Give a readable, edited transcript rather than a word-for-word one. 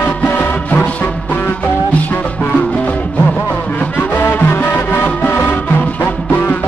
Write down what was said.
Se pegó, se pegó.